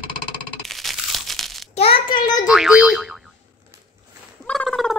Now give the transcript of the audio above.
क्या करो दीदी?